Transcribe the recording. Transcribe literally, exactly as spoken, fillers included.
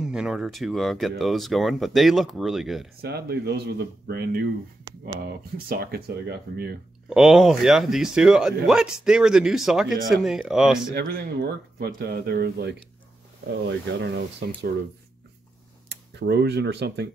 In order to uh, get yeah. those going, but they look really good. Sadly, those were the brand new uh, sockets that I got from you. Oh yeah, these two. Yeah. What? They were the new sockets, yeah. And they oh, and everything worked, but uh, there was like, uh, like I don't know, some sort of corrosion or something.